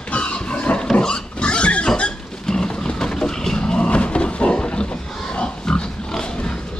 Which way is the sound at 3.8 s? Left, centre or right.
Left.